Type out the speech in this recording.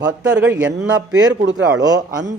பக்தர்கள் என்ன பேர் கொடுக்குறாளோ அந்த